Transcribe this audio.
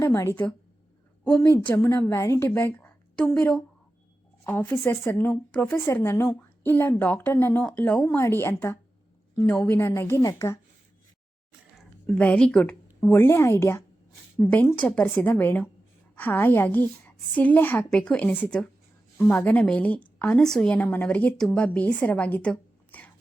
ಮಾಡಿತು. ಒಮ್ಮೆ Jamuna vanity bag ತುಂಬಿರೋ ಆಫೀಸರ್ಸನ್ನು, ಪ್ರೊಫೆಸರ್ನನ್ನು ಇಲ್ಲ ಡಾಕ್ಟರ್ನನ್ನೋ ಲವ್ ಮಾಡಿ ಅಂತ. ನೋವಿನ ನಗೆ ನಕ್ಕ. ವೆರಿ ಗುಡ್, ಒಳ್ಳೆ ಐಡಿಯಾ, ಬೆಂಚಪ್ಪರಿಸಿದ ವೇಣು. ಹಾಯಾಗಿ ಸಿಳ್ಳೆ ಹಾಕಬೇಕು ಎನಿಸಿತು. ಮಗನ ಮೇಲೆ ಅನಸೂಯನಮ್ಮನವರಿಗೆ ತುಂಬ ಬೇಸರವಾಗಿತ್ತು.